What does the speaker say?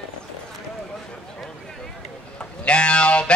Now.